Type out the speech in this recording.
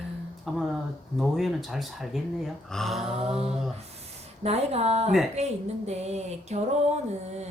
아마 노후에는 잘 살겠네요. 아. 네. 나이가 꽤 있는데 결혼은.